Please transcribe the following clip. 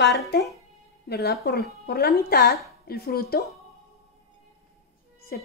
Parte, ¿verdad? Por la mitad el fruto. Se